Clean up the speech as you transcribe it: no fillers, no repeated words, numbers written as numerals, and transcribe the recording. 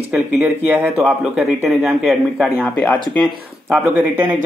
Physical clear किया है तो आप लोग के रिटन एग्जाम के एडमिट कार्ड यहाँ पे आ चुके हैं। आप लोग के रिटन।